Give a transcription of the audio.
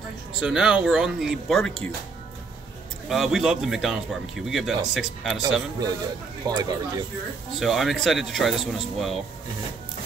So now we're on the barbecue. We love the McDonald's barbecue. We give that a 6 out of 7. Really good. Quality barbecue. So I'm excited to try this one as well.